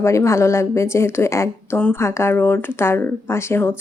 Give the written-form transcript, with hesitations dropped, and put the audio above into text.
সবারই ভালো লাগবে, যেহেতু একদম ফাঁকা রোড, তার পাশে হচ্ছে।